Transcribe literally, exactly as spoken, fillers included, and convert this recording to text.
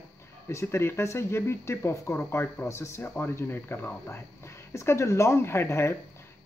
इसी तरीके से ये भी tip of coracoid process से ओरिजिनेट कर रहा होता है। इसका जो लॉन्ग हेड है।